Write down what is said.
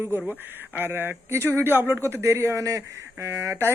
করবো। আর কিছু video upload করতে দেরি, মানে টাইম।